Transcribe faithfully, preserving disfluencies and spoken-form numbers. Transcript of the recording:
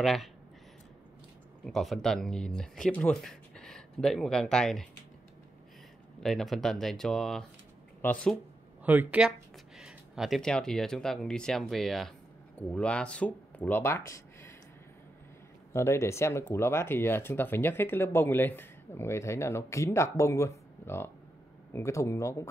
Ra. Quả phân tần nhìn khiếp luôn. Đấy, một găng tay này. Đây là phân tần dành cho loa sub hơi kép. À, tiếp theo thì chúng ta cùng đi xem về củ loa sub, củ loa bass. Ở đây để xem được củ loa bass thì chúng ta phải nhấc hết cái lớp bông này lên. Mọi người thấy là nó kín đặc bông luôn. Đó. Cái thùng nó cũng.